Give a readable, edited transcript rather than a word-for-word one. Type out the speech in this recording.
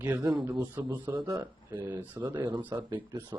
Girdin bu sırada yarım saat bekliyorsun.